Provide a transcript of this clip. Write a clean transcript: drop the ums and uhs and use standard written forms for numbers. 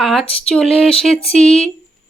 আজ চলে এসেছি।